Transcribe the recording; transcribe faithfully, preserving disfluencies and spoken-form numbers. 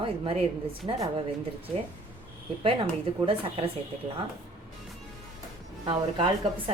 இது மாதிரி இருந்துச்சுன்னா ரவை வெந்துருச்சு. இப்போ நம்ம இது கூட சர்க்கரை சேர்த்துக்கலாம். நான் ஒரு கால் கப்.